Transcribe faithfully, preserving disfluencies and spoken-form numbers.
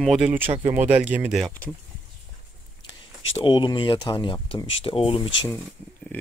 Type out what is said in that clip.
Model uçak ve model gemi de yaptım. İşte oğlumun yatağını yaptım. İşte oğlum için.